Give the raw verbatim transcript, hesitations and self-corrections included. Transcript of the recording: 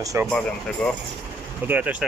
Się obawiam tego. Bo tutaj też.